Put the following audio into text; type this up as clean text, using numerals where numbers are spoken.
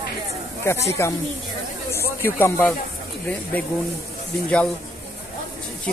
Capsicum, cucumber, বেগুন, brinjal.